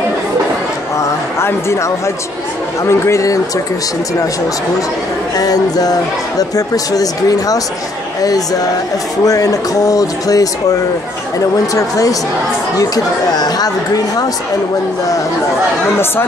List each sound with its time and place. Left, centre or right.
0.9 s a sound: left
2.8 s speech: left
5.4 s speech: left